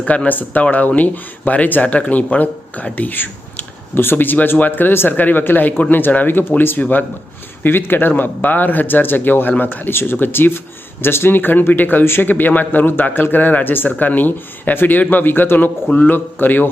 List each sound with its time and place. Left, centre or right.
0.0 s speech: left
12.3 s speech: left